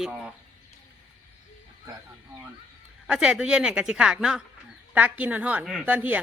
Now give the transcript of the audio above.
อากาศร้อน เอาแช่ตู้เย็นแห่งกะสิขากเนาะตักกินห่อนๆตอนเที่ยง.